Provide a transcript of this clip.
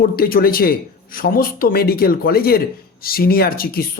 করতে চলেছে সমস্ত মেডিকেল কলেজের সিনিয়র চিকিৎসক।